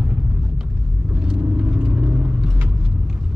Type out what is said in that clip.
(no speech)